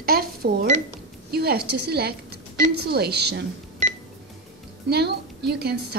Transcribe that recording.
F4, you have to select insulation. Now you can start.